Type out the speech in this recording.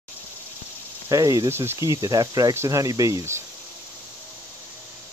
Hey, this is Keith at Halftracks and Honeybees.